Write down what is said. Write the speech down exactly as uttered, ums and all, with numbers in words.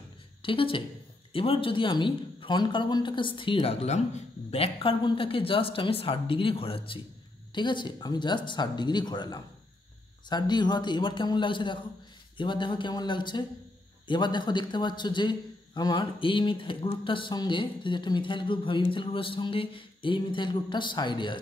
ঠিক আছে? এবার যদি আমি ফ্রন্ট কার্বনটাকে স্থির রাখলাম, ব্যাক কার্বনটাকে জাস্ট আমি ষাট ডিগ্রি ঘোরাচ্ছি, ঠিক আছে? আমি জাস্ট ষাট ডিগ্রি ঘোরালাম। ষাট ডিগ্রি ঘোরাতে এবার কেমন লাগছে দেখো, এবার দেখো কেমন লাগছে। এবার দেখো দেখতে পাচ্ছ যে আমার এই মিথাইল গ্রুপটার সঙ্গে যদি একটা মিথাইল গ্রুপ ভাবি, মিথাইল গ্রুপের সঙ্গে এই মিথাইল গ্রুপটা সাইডে আছে।